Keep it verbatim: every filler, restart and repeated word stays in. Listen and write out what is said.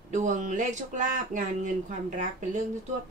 ดวงเลขโชคลาภงานเงินความรักเป็นเรื่องทั่ว